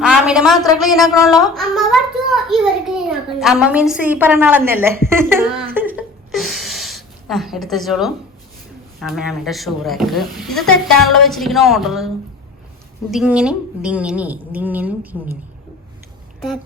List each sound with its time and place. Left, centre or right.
0.0 s a woman's voice: centre